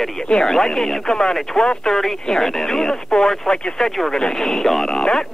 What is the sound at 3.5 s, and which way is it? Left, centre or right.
Speech, left.